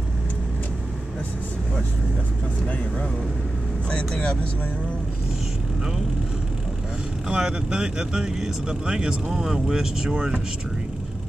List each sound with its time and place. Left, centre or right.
3.9 s speech: left
7.2 s speech: centre